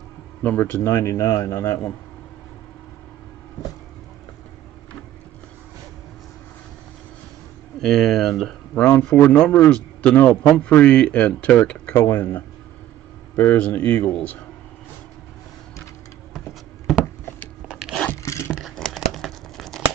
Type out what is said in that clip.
Number to 99 on that one. And round 4 numbers, Donnel Pumphrey and Tarik Cohen. Bears and Eagles.